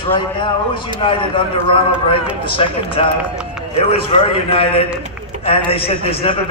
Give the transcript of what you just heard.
Right now, it was united under Ronald Reagan the second time. It was very united, and they said there's never